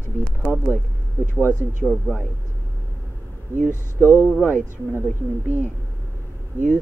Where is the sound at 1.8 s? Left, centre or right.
Centre.